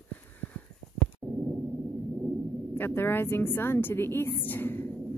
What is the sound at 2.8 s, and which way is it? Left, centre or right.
A woman's voice, left.